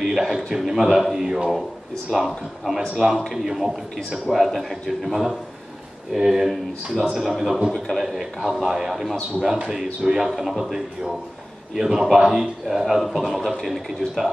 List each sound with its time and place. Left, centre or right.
0.0 s a man's voice: centre